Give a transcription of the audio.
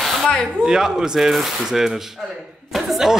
Amai, woe. Ja, we zijn er, we zijn er. Allee. Dit is echt